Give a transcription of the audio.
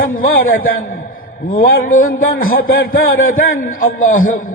Var eden, varlığından haberdar eden Allah'ım.